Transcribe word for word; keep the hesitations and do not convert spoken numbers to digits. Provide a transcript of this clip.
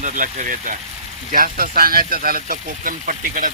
लक्षात घ्यायचा. जास्त सांगायचं झालं तर कोकणपट्टीकडे.